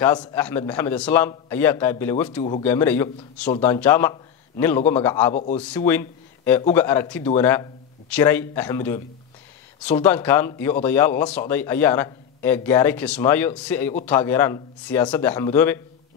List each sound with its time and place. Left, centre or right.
0.0 s speech: centre
5.3 s speech: centre
5.6 s speech: centre